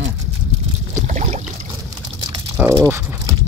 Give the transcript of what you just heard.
ଓଃ।